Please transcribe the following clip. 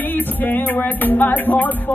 Each day working my portfolio.